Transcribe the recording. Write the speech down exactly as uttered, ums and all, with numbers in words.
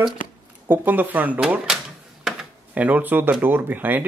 Open the front door and also the door behind.